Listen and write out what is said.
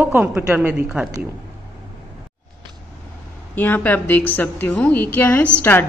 Computer में दिखाती हूँ। यहाँ पे आप देख सकते हो ये क्या है, स्टार्ट।